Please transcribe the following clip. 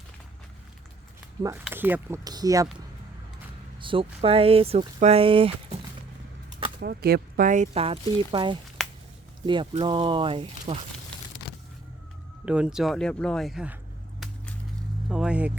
มะเขียบ มะเขียบ สุกไป สุกไป ก็เก็บไป ตาตีไป เรียบร้อย ว้า โดนเจาะเรียบร้อยค่ะ เอาไว้ให้